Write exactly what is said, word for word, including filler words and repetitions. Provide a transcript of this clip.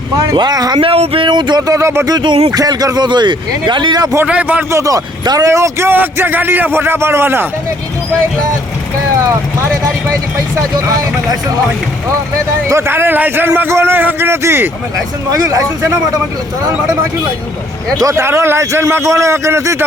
વાહ, સામે ઊભી હું જોતો તો બધું, તું હું ખેલ કરતો હતો એ ગાડીના ફોટા પાડતો હતો. તારો એવો કયો હક છે ગાડીના ફોટા પાડવાના? તને કીધું ભાઈ કે મારે તારી પાસેથી પૈસા જોતા. તમે લાયસન્સ માંગ્યું. હો, મેં તારી તો તારે લાયસન્સ માંગવાનો હક નથી. અમે લાયસન્સ માંગ્યું. લાયસન્સ એના માટે માંગ્યું? ચલાન માટે માંગ્યું લાયસન્સ. તો તારો લાયસન્સ માંગવાનો હક નથી.